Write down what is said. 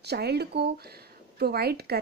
Child को provide.